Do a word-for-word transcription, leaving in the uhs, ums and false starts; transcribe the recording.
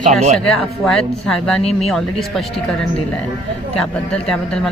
या सगळ्या अफवा आहेत. साहेबांनी मी ऑलरेडी स्पष्टीकरण दिलं आहे त्याबद्दल त्याबद्दल मला.